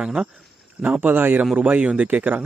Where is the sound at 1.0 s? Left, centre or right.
Right.